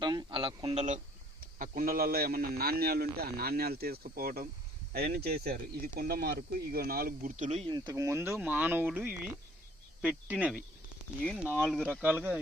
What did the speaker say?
అలా కుండలు, ఆ కుండలలో ఏమన్నా నాణ్యాలు ఉంటే ఆ నాణ్యాలు తీసుకుపోవడం అవన్నీ చేశారు. ఇది కుండ మార్కు. ఇగో 4 గుర్తులు. ఇంతకు ముందు మానవులు ఇవి పెట్టినవి. ఇవి 4 రకాలుగా.